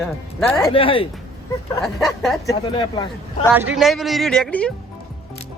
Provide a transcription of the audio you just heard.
ના. લે હઈ. આ તો લે પ્લાસ્ટિક. પ્લાસ્ટિક નહીં, પેલું ઈર્યું ઢેકડી ગયું.